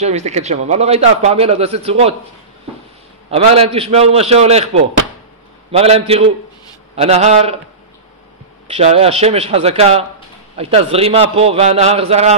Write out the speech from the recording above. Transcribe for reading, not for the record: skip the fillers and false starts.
מסתכל שם, אמר לו, ראית אף פעם ילד עושה צורות? אמר להם, תשמעו מה שהולך פה. אמר להם, תראו, הנהר, כשהשמש חזקה, הייתה זרימה פה והנהר זרם.